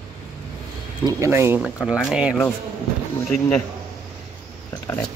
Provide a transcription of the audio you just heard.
Những cái này nó còn lắng e luôn, rin này, rất là đẹp.